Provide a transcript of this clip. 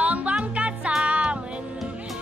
Bang kat samen.